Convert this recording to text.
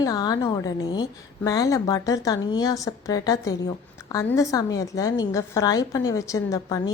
ஆன உடனே மேலே பட்டர் தனியாக செப்ரேட்டாக தெரியும். அந்த சமயத்தில் நீங்கள் ஃப்ரை பண்ணி வச்சுருந்த பன்னீர்.